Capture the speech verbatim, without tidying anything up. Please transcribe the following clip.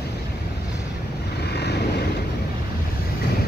(no speech)